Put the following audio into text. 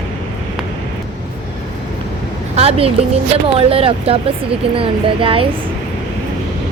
ആ ബിൽഡിങ്ങിന്റെ മുകളിൽ ഒരു ഒക്ടോപ്പസ് ഇരിക്കുന്നത് കണ്ട് ഗായ്സ്.